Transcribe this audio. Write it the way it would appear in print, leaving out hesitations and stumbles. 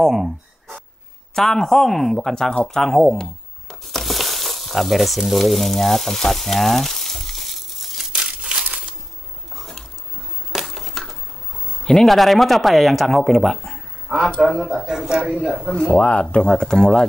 Changhong, bukan Changhop, Changhong. Kita beresin dulu ininya, tempatnya. Ini nggak ada remote apa ya yang Changhop ini, Pak? Ada, tak cari-cari nggak ketemu. Waduh, nggak ketemu lagi.